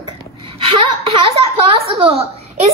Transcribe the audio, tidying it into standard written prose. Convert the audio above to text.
How's that possible? Is